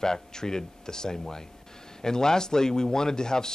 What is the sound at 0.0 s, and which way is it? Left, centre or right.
Speech, left.